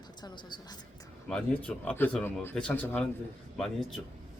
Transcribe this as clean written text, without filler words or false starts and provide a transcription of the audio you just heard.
박찬호 선수라든가. 많이 했죠. 앞에서는 뭐 대찬 척 하는데 많이 했죠.